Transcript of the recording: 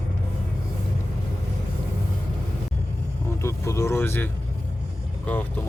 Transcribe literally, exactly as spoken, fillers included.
Вон тут по дорозі така автомобіль.